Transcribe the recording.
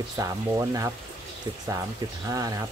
13 โวลต์นะครับ 13.5 นะครับ